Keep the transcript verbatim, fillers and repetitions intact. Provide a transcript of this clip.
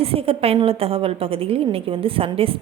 சேகர் பயனுள்ள தகவல் பகுதியில் இன்றைக்கி வந்து சண்டே.